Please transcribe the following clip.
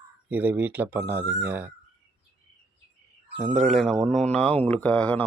இதை வீட்டில் பண்ணாதீங்க நண்பர்களே. நான் ஒன்று ஒன்றா உங்களுக்காக நான்.